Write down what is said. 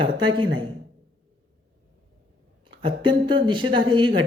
करता की नाही? अत्यंत निषेधार्ह ही घटना.